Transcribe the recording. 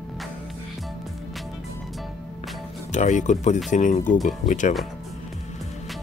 Or you could put it in Google, whichever.